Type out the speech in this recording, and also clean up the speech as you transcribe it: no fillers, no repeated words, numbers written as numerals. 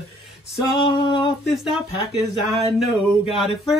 Softest alpacas I know. Got a friend.